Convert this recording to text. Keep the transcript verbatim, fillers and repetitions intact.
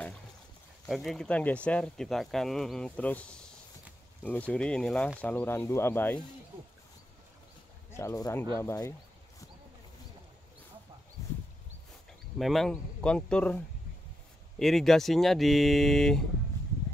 Oke, kita geser, kita akan terus menelusuri. Inilah saluran dua bay. Saluran dua bay. Memang kontur irigasinya di